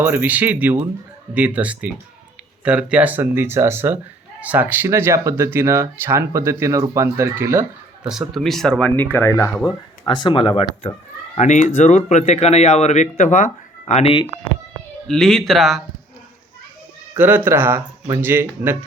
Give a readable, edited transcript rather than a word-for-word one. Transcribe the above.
विषय देऊन देत असते. तर त्या संधीचं असं साक्षीनं ज्या पद्धतीनं छान पद्धतीनं रूपांतर केलं, तसं तुम्ही सर्वांनी करायला हवं असं मला वाटतं. आणि जरूर प्रत्येकानं यावर व्यक्त व्हा आणि लिहित राहा, करत राहा, म्हणजे नक्की.